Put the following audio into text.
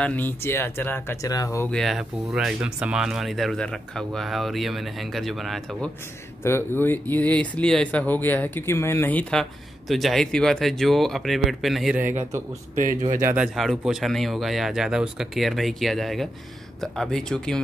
नीचे अचरा कचरा हो गया है पूरा एकदम, सामान वामान इधर उधर रखा हुआ है। और ये मैंने हैंगर जो बनाया था वो, तो ये इसलिए ऐसा हो गया है क्योंकि मैं नहीं था, तो जाहिर सी बात है जो अपने बेड पे नहीं रहेगा तो उस पर जो है ज़्यादा झाड़ू पोछा नहीं होगा या ज़्यादा उसका केयर नहीं किया जाएगा। तो अभी चूँकि।